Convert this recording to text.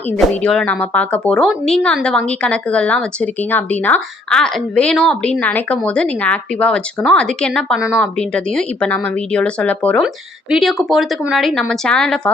இந்த வீடியோவில் நம்ம பார்க்க போகிறோம். நீங்கள் அந்த வங்கி கணக்குகள்லாம் வச்சுருக்கீங்க அப்படின்னா வேணும் அப்படின்னு நினைக்கும் போது நீங்கள் ஆக்டிவாக வச்சுக்கணும். அதுக்கு என்ன பண்ணணும் அப்படின்றதையும் இப்போ நம்ம வீடியோவில் சொல்ல போகிறோம். வீடியோக்கு போகிறதுக்கு முன்னாடி நம்ம சேனலை